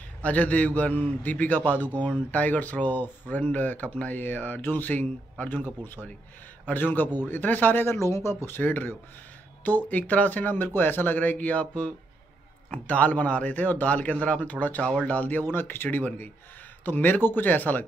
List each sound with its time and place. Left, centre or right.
0.2 s a man's voice: left
14.8 s speech: centre
15.0 s speech: left